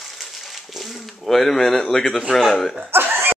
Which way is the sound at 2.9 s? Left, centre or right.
Right.